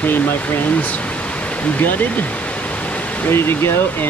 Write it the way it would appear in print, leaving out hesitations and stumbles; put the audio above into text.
Clean, my friends. Gutted, ready to go.